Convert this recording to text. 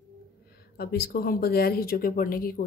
अब इसको हम बगैर हिज्जों के पढ़ने की।